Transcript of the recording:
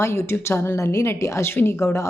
YouTube ಚಾನೆಲ್ನಲ್ಲಿ ನಟಿ ಅಶ್ವಿನಿ ಗೌಡ.